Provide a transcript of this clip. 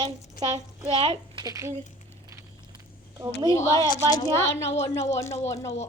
Subscribe, tekan komen banyak-banyak. Nawa, nawa, nawa, nawa.